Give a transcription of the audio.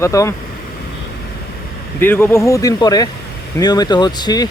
স্বাগতম। দীর্ঘ বহুদিন পরে নিয়মিত হচ্ছি।